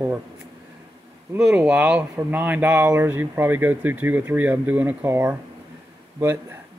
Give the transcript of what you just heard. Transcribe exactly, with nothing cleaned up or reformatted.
For a little while. For nine dollars, you probably go through two or three of them doing a car. But